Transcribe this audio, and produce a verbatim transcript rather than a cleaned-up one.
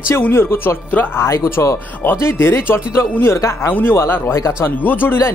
उनीहरूको चलचित्र आएको छ। अझै धेरै चलचित्र उनीहरूका आउनेवाला रहेका छन्। यो जोडीलाई।